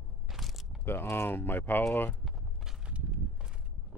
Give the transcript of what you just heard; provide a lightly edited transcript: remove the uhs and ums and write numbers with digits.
The my power.